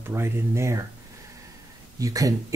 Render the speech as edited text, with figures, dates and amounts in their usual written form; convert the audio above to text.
Right in there. You can.